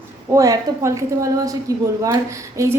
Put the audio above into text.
ও এত ফল খেতে ভালোবাসে কি বলবো। আর এই যে।